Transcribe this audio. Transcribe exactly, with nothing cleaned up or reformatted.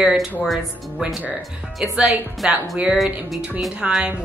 Towards winter. It's like that weird in-between time.